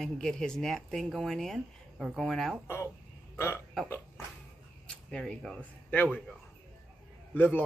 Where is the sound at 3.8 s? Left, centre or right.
Left.